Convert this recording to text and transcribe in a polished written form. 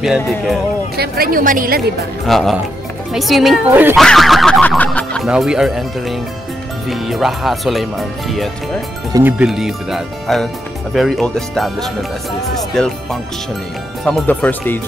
Ticket. Siyempre, New Manila, di ba? Oo. May swimming pool. Now we are entering the Raha Sulaiman Theater. Can you believe that? A very old establishment as this is still functioning. Some of the first stage.